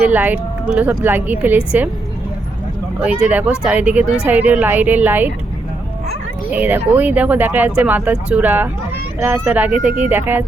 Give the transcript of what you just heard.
লাইটগুলো সব লাগিয়ে ফেলেছে। ওই যে দেখো চারিদিকে দুই সাইডে লাইটের লাইট। এই দেখো, ওই দেখো দেখা যাচ্ছে মাথার চূড়া, রাস্তার আগে থেকেই দেখা যাচ্ছে।